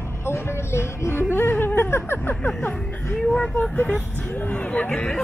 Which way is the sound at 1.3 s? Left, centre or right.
Left.